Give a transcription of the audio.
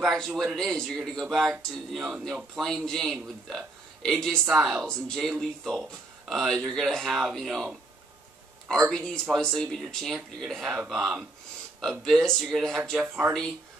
Back to what it is. You're going to go back to, you know, plain Jane with AJ Styles and Jay Lethal. You're going to have, you know, RVD's probably still going to be your champ. You're going to have Abyss. You're going to have Jeff Hardy.